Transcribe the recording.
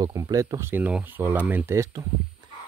Completo, sino solamente esto.